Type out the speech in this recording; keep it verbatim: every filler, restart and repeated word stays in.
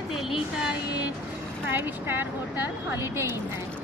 दिल्ली का ये five star hotel Holiday Inn है।